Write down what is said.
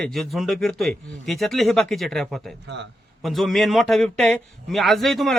जे झुंड फिरतोय त्याच्यातले हे बाकीचे ट्रॅप होत आहेत. पण जो मेन मोठा बिबट्या आहे, मी आजही तुम्हाला.